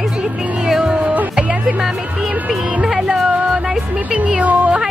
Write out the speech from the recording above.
Nice meeting you. Ayan si Mami Tintin. Hello! Nice meeting you. Hi.